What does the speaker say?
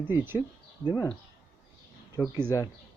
İçin, değil mi? Çok güzel.